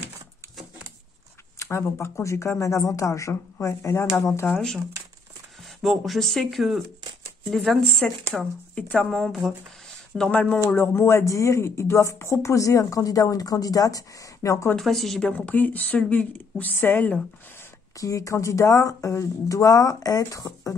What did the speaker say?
Ah bon, par contre, j'ai quand même un avantage. Hein. Ouais, elle a un avantage. Bon, je sais que les 27 États membres, normalement, ont leur mot à dire. Ils doivent proposer un candidat ou une candidate. Mais encore une fois, si j'ai bien compris, celui ou celle qui est candidat doit être